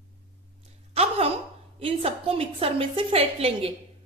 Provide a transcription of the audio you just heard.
अब हम इन सबको मिक्सर में से फेंट लेंगे।